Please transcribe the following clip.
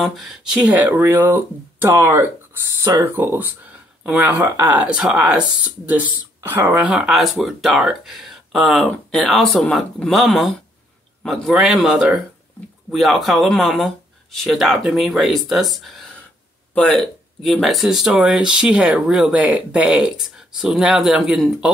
She had real dark circles around her eyes. Her eyes were dark. And also my mama, my grandmother, we all call her mama. She adopted me, raised us. But getting back to the story, she had real bad bags. So now that I'm getting